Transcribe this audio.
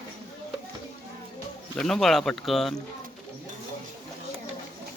गणू बाळा पटकन.